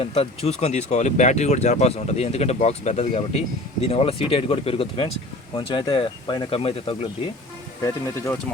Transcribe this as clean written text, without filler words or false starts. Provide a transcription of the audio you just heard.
ఎంత చూసుకొని తీసుకోవాలి. బ్యాటరీ కూడా జరపాల్సి ఉంటుంది, ఎందుకంటే బాక్స్ పెద్దది కాబట్టి. దీనివల్ల సీట్ హైట్ కూడా పెరుగుద్ది ఫ్రెండ్స్. కొంచెం అయితే పైన కమ్మి అయితే తగులుద్ది. ఇప్పుడైతే మీరు చూడవచ్చు.